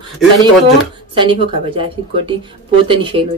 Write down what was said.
Inni taphatu jira. Saniifuu kabajaa fi godhi boodan isheen.